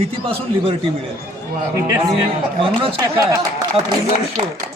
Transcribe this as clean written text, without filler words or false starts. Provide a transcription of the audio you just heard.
भीतीपासून liberty मिळेल आणि म्हणूनच की काय हा प्रीमियर शो.